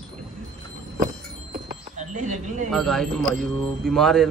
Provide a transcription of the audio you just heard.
आ गाय तो भाई वो बीमार है।